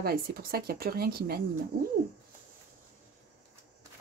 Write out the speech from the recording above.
C'est pour ça qu'il n'y a plus rien qui m'anime. Ouh.